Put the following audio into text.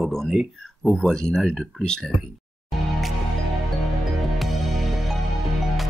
Coordonnées au voisinage de plus l'infini.